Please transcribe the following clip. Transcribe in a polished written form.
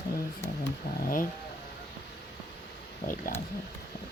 375. Wait lang.